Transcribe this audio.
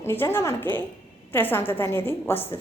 నిజంగా మనకి ప్రశాంతత అనేది వస్తుంది.